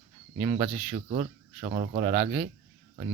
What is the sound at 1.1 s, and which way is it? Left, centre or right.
Speech, right.